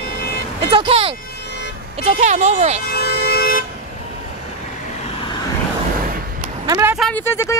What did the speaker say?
It's okay. It's okay, I'm over it. Remember that time you physically